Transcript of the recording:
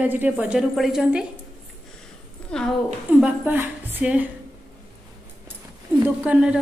ଆଜି ଟିକେ ବଜାରକୁ ପଳେଇଛନ୍ତି, ଆଉ ବାପା ସେ ଦୋକାନରେ।